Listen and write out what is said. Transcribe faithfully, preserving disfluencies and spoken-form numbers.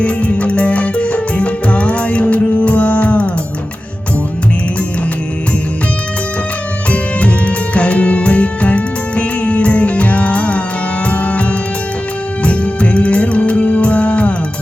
இல்லை. என் தாய் உருவாகும் முன்னே என் கருவை கண்டீரையா. என் பெயர் உருவாகும்.